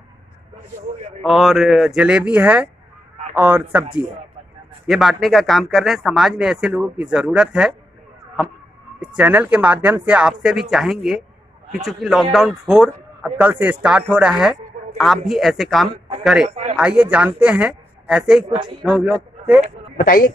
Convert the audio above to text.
और जलेबी है और सब्जी है। ये बांटने का काम कर रहे हैं। समाज में ऐसे लोगों की ज़रूरत है। हम इस चैनल के माध्यम से आपसे भी चाहेंगे कि चूँकि लॉकडाउन 4 अब कल से स्टार्ट हो रहा है, आप भी ऐसे काम करें। आइए जानते हैं ऐसे ही कुछ नवयुवक से। बताइए।